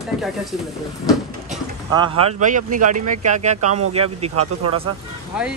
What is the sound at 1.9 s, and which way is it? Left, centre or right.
Speech, centre.